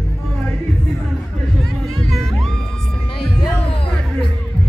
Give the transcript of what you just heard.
All right, this is a special person here. Frederick.